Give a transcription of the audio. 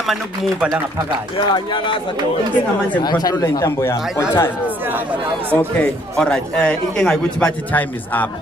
Manje ukumuva la ngaphakathi. Inkinga manje ngicontrol intambo yami. On time. Okay, all right. Inkinga ukuthi bathi time is up.